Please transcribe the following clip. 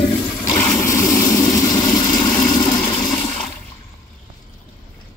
(no speech)